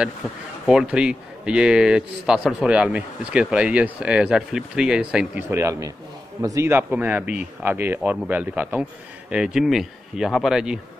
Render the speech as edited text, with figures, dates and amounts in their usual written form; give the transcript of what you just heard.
Fold 3 ये 6700 रियाल में, इसके प्राइस ये Z Flip 3 है, ये 3700 रियाल में। मज़ीद आपको मैं अभी आगे और मोबाइल दिखाता हूँ, जिनमें यहाँ पर है जी।